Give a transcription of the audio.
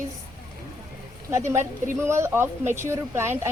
Is nothing but removal of mature plant.